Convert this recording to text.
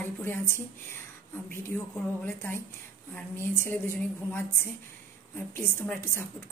পরে আছি, ভিডিও করবো বলে তাই। আর মেয়ে ছেলে দুজনেই ঘুমাচ্ছে। আর প্লিজ তোমরা একটু সাপোর্ট।